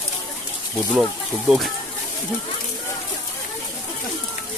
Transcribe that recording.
Budlog, budlog.